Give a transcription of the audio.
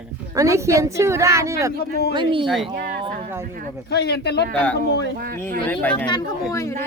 อันนี้เขียนชื่อได้นี่แบบไม่มี ใช่ เคยเห็นแต่รถกันขโมย มีอยู่ในใบไง กันขโมยอยู่.